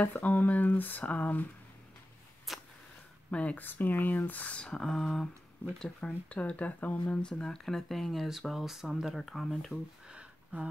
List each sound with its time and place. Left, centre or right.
0.0 s speech: left
2.5 s a sound: centre
3.3 s speech: left
3.6 s speech: left
4.8 s speech: centre
5.9 s speech: left; by 9.8 s centre
10.0 s a sound: right